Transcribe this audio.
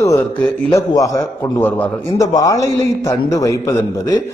இலகுவாக கொண்டு வருவார்கள். இந்த வாழை இலை தண்டு வைப்பதென்பது